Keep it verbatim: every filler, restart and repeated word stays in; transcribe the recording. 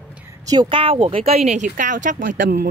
Chiều cao của cái cây này thì cao chắc bằng tầm.